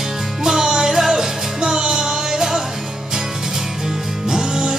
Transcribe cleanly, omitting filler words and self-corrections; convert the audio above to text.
My love, my love, my.